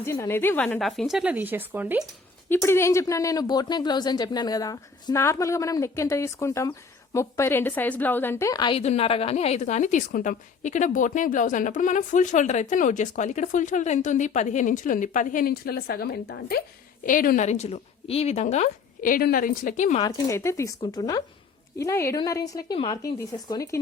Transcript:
అనేది 1.5 ఇంచ్ అట్లా తీసేసుకోండి. ఇప్పుడు ఇది ఏం చెప్పినాను నేను, boat neck blouse అని చెప్పినాను కదా. నార్మల్గా మనం నెక్ ఎంత తీసుకుంటాం? 32 సైజ్ బ్లౌజ్ అంటే 5.5 కానీ 5 కానీ తీసుకుంటాం. ఇక్కడ boat neck blouse అన్నప్పుడు మనం ఫుల్ షోల్డర్ అయితే నోట్ చేసుకోవాలి. ఇక్కడ ఫుల్ షోల్డర్ ఎంత ఉంది? 15 ఇంచులు ఉంది. 15 ఇంచుల సగం ఎంత అంటే 7.5 ఇంచులు. ఈ విధంగా 7.5 ఇంచులకి మార్కింగ్ అయితే తీసుకుంటున్నా. ఇలా 7.5 ఇంచులకి మార్కింగ్ తీసేసుకొని.